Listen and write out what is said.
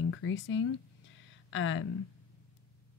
Increasing.